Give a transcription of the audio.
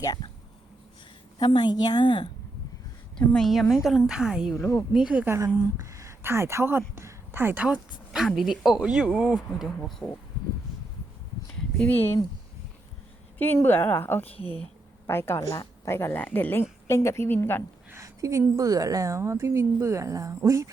อะ ทำไมย่ะ ทำไมยังไม่กำลังถ่ายอยู่ลูก นี่คือกำลังถ่ายทอดผ่านวิดีโออยู่เดี๋ยวหัวโขก พี่วิน พี่วินเบื่อแล้วเหรอ โอเค ไปก่อนละ ไปก่อนละ เดี๋ยวเล่นเล่นกับพี่วินก่อน พี่วินเบื่อแล้วอะพี่วินเบื่อแล้ว อุ้ย。